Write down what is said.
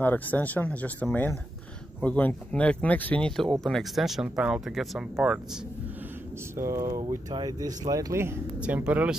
Not extension, just the main. We're going next. You need to open extension panel to get some parts. So we tie this slightly temporarily.